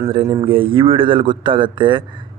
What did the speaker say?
ಅಂದರೆ ನಿಮಗೆ ಈ ವಿಡಿಯೋದಲ್ಲಿ ಗೊತ್ತಾಗತ್ತೆ.